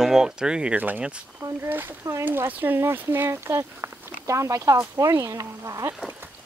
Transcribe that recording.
Walk through here, Lance. Ponderosa pine, Western North America, down by California and all that.